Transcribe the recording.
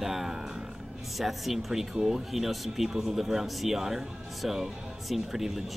Seth seemed pretty cool. He knows some people who live around Sea Otter, so seemed pretty legit.